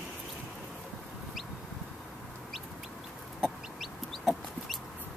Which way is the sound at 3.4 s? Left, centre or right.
Centre.